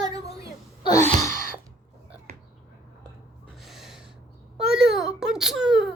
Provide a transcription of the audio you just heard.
Aramalıyım. Alo Batu.